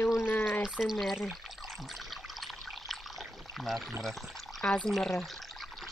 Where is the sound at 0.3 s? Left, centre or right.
Left.